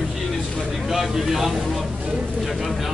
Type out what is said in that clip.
Είναι σημαντικά και για κάθε.